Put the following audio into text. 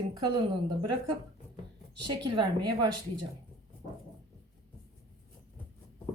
Kalınlığında bırakıp şekil vermeye başlayacağım.